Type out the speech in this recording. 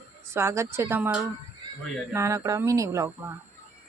સ્વાગત છે તમારું નાનકડા મિની વ્લોગમાં.